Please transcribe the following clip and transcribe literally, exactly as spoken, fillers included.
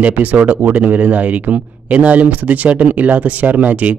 Episode ഉടൻ വരുന്നതായിരിക്കും. എന്നാലും സുധിച്ചേട്ടൻ ഇല്ലാത്ത സ്റ്റാർ മാജിക്.